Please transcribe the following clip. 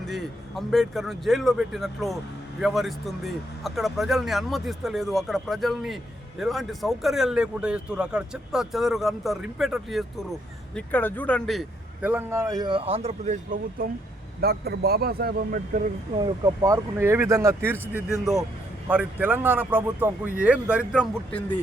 అంబేద్కర్ను జైల్లో పెట్టినట్లు వ్యవహరిస్తుంది. అక్కడ ప్రజల్ని అనుమతిస్తలేదు. అక్కడ ప్రజల్ని ఎలాంటి సౌకర్యాలు లేకుండా చేస్తున్నారు. అక్కడ చెత్త చెదరుగా అంతా రింపేటట్లు చేస్తున్నారు. ఇక్కడ చూడండి, తెలంగాణ ఆంధ్రప్రదేశ్ ప్రభుత్వం డాక్టర్ బాబాసాహెబ్ అంబేద్కర్ యొక్క పార్కును ఏ విధంగా తీర్చిదిద్దిందో, మరి తెలంగాణ ప్రభుత్వంకు ఏం దరిద్రం పుట్టింది?